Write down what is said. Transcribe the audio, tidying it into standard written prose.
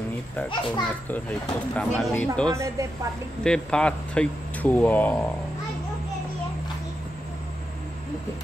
Con estos ricos tamalitos de patito.